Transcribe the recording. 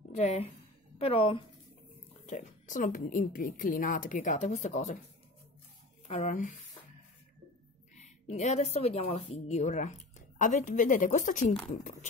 Cioè, però, cioè, sono inclinate, piegate queste cose. Allora, e adesso vediamo la figura. Vedete, questa.